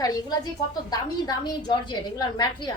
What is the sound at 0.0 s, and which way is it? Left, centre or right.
A woman's voice, centre.